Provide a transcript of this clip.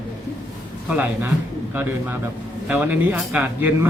เท่าไหร่นะ ก็เดินมาแบบ แต่วันนี้อากาศเย็น